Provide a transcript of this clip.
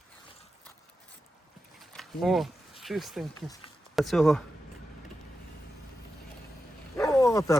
О, чистенький. Цього. О, так.